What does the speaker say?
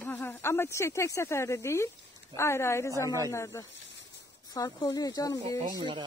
Ama şey tek seferde değil, ayrı ayrı zamanlarda. Fark oluyor canım bir şey.